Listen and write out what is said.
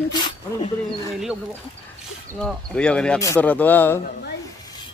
Ano diri may liog na ko? Nga. Kuya kani aktor na to ah.